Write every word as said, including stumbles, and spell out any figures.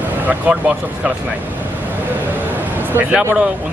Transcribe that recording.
Record box office കളക്ഷനായി. എല്ലാ പടവും.